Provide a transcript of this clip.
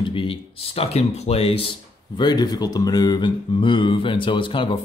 To be stuck in place, very difficult to maneuver and move, and so it's kind of a